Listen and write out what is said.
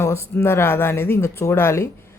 వస్తుందా రాదా అనేది ఇంకా చూడాలి.